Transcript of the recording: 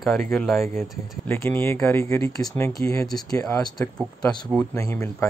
कारीगर लाए गए थे, लेकिन ये कारीगरी किसने की है जिसके आज तक पुख्ता सबूत नहीं मिल पाए।